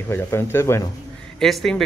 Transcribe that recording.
Dijo ella, pero entonces bueno, este.